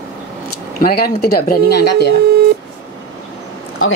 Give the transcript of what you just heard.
Mereka tidak berani ngangkat ya. Oke.